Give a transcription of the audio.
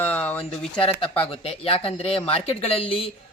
ಒಂದು ವಿಚಾರ ತಪ್ಪಾಗುತ್ತೆ. ಯಾಕಂದರೆ ಮಾರ್ಕೆಟ್ಗಳಲ್ಲಿ.